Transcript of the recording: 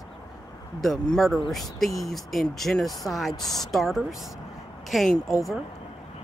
The murderers, thieves, and genocide starters came over.